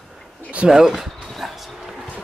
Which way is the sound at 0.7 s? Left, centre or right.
Centre.